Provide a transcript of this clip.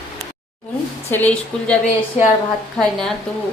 ছেলে স্কুল যাবে, এসে আর ভাত খায় না, তো।